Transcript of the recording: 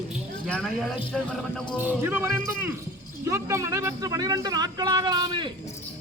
என அழைத்த விவரம் என்னவோ? இதுவரைந்தும் யுத்தம் நடைபெற்று 12 நாட்களாகலாமே.